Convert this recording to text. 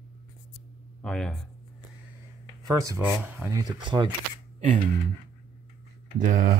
Oh yeah. First of all, I need to plug in the